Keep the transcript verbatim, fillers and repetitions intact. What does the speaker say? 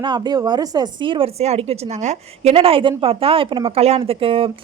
அப்படியே வரிசை சீர் வரிசையாக அடுக்கி வச்சிருந்தாங்க. என்னடா இதுன்னு பார்த்தா, இப்போ நம்ம கல்யாணத்துக்கு.